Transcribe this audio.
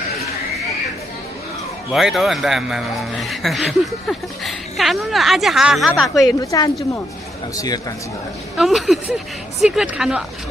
भयो त हो अन्त आम्मामा। खानु न, आज हा हा भएको हेर्नु चाहन्छु म। अब सिगरेट तान्छु। सिगरेट खानु।